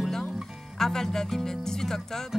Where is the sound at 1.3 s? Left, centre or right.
Centre.